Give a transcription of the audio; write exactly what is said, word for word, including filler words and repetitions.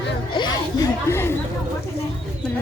มัน